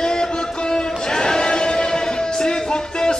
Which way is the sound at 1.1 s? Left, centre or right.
Left.